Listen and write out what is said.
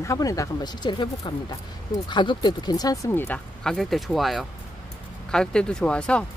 화분에다가 한번 식재를 해볼까 합니다. 그리고 가격대도 괜찮습니다. 가격대 좋아요. 가격대도 좋아서.